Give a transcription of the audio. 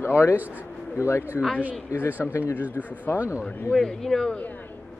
Artist? You like to just, is this something you just do for fun, or do you do? You know,